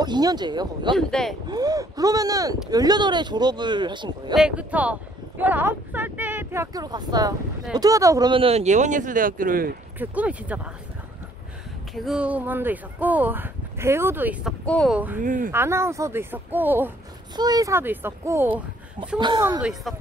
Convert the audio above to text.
2년제예요, 거기가? 네. 그러면은 18에 졸업을 하신 거예요? 네, 그쵸. 19살 때 대학교로 갔어요. 네. 어떻게 하다가 그러면은 예원예술대학교를? 그 꿈이 진짜 많았어요. 개그우먼도 있었고, 배우도 있었고, 아나운서도 있었고, 수의사도 있었고, 승무원도 있었고.